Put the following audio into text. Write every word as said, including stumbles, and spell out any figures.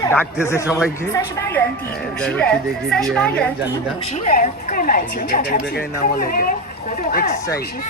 ডাকতেছে সবাইকে। 三十八元抵五十 দেখো কি দেখি 三十八元 抵 জানি না। 五十元，购买全场产品 বেকারির নাম হলো এটা। 活动二 Excite। 十。